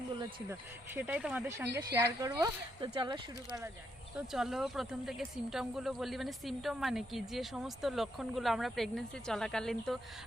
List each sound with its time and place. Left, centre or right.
0.9 s speech: centre
4.3 s speech: centre